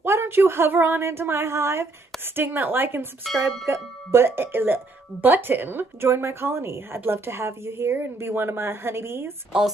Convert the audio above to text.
Why don't you hover on into my hive, sting that like and subscribe button, join my colony. I'd love to have you here and be one of my honeybees.